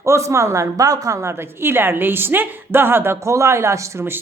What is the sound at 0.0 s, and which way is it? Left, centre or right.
A woman's voice, right.